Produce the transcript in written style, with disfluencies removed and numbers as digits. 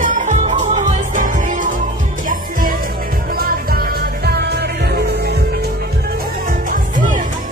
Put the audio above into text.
Тобой смотрю, я снег благодарю. Снег.